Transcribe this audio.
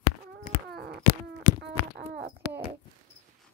Okay.